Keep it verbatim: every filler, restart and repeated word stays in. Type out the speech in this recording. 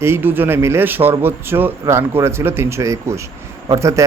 এই দুজনে মিলে সর্বোচ্চ রান করেছিল তিনশো একুশ, অর্থাৎ।